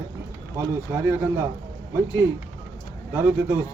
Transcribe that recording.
వాళ్ళు శారీరకంగా మంచి దారుణత.